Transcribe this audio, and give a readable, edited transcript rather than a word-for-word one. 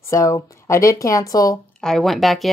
So I did cancel. I went back in.